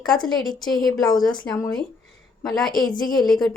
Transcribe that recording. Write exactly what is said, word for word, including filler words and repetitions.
एकाच लेडीजचे हे ब्लाऊज असल्यामुळे मला इझी गेले कटिंग.